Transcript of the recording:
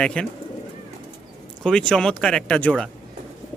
দেখেন খুবই চমৎকার একটা জোড়া।